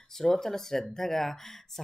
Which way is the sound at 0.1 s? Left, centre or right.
Centre.